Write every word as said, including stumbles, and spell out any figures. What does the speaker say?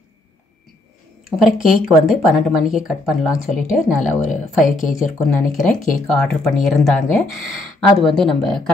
அப்புறம் கேக் வந்து பன்னெண்டு மணிக்கு கட் பண்ணலான்னு சொல்லிட்டு நல்லா ஒரு ஃபைவ் கேஜி இருக்கும்னு நினைக்கிறேன். கேக் ஆர்டர் பண்ணியிருந்தாங்க. அது வந்து நம்ம.